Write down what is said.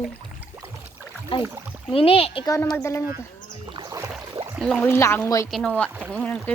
Ay, Nini, ikaw na magdala nito. Langoy-langoy kinuha. Tingnan ko.